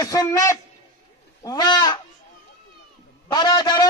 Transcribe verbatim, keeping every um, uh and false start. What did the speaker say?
سنت و برادران.